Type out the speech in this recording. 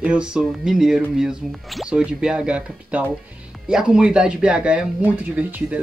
Eu sou mineiro mesmo, sou de BH capital. E a comunidade BH é muito divertida, ela